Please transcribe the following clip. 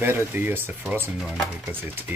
Better to use the frozen one because it's